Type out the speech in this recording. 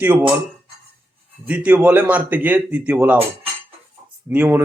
দ্বিতীয় বলে মারতে গিয়ে তৃতীয় বল আউট। নিয়ম।